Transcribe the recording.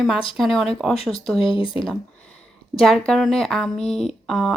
মাঝখানে অনেক অসুস্থ হয়ে গেছিলাম, যার কারণে আমি।